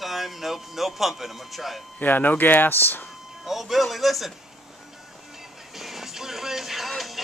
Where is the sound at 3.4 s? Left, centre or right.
Centre.